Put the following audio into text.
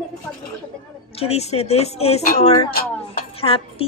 Que dice, "This is our happy."